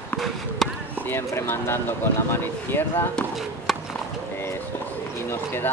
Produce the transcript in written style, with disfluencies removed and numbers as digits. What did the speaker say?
Siempre mandando con la mano izquierda. Eso es. Y nos queda.